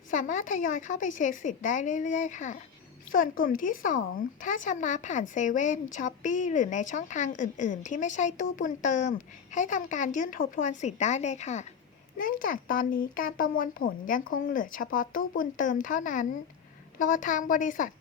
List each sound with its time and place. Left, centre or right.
0.1 s speech: left